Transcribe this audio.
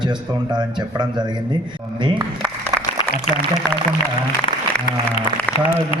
చేస్తూ ఉంటారని చెప్పడం జరిగింది ఉంది. అట్లా అంతేకాకుండా సార్.